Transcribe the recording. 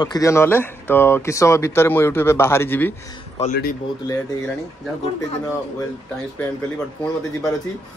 ରଖିଦିଅ ନହେଲେ। ତ କିଛି ସମୟ ଭିତରେ ମୁଁ ଏଇଠୁ ଏବେ ବାହାରି ଯିବି। ଅଲରେଡ଼ି ବହୁତ ଲେଟ୍ ହେଇଗଲାଣି। ଯାହା ଗୋଟେ ଦିନ well time spend କଲି, ବଟ୍ ପୁଣି ମୋତେ ଯିବାର ଅଛି।